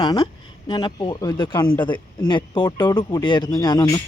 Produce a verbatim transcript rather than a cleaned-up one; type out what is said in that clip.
ആണ് ഞാൻ ആ പോ ഇത് കണ്ടത്. നെറ്റ് പോട്ടോട് കൂടിയായിരുന്നു ഞാനന്ന്.